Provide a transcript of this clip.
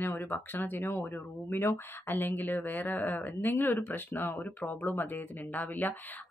ഒരു ഭക്ഷണത്തിനോ ഒരു റൂമിനോ അല്ലെങ്കിൽ വേറെ എന്തെങ്കിലും ഒരു പ്രശ്നമോ ഒരു പ്രോബ്ലവും അദ്ദേഹത്തിന് ഉണ്ടാവില്ല.